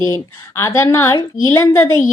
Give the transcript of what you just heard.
அதனால் இழந்ததை.